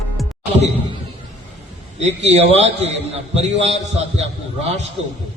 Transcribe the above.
એકી અવાજે એમના પરિવાર સાથે આખું રાષ્ટ્ર ઊભું.